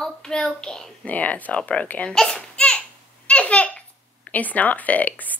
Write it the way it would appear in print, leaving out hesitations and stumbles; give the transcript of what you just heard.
All broken. Yeah, it's all broken. It's fixed. It's not fixed.